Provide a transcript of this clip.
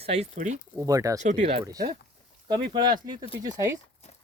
Size थोडी उभट असते छोटी राहते. थोडीशी. हं? कमी फळं असली तर तिची साईज.